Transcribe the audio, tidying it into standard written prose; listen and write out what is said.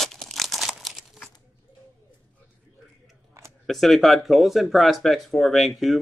Vasily Podkolzin, prospects for Vancouver.